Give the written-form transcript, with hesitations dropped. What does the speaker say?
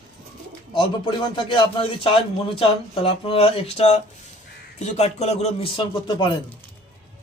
অল্প পরিমাণ থাকে, আপনারা যদি চান, মনে চান, তাহলে আপনারা এক্সট্রা কিছু কাঠকয়লা গুঁড়ো মিশ্রণ করতে পারেন।